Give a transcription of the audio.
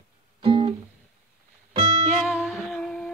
Yeah.